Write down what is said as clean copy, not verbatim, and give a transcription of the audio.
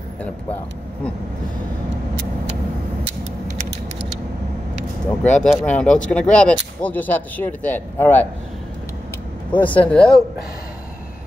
And wow. Don't grab that round. Oh, it's going to grab it. We'll just have to shoot it then. All right. We'll send it out.